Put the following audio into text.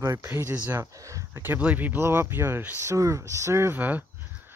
Peter's out. I can't believe he blew up your server.